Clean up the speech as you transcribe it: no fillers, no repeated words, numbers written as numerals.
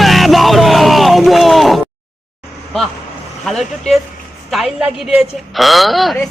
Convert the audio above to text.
বাহ, ভালোই তো টেস্ট স্টাইল লাগিয়ে দিয়েছে। আরে।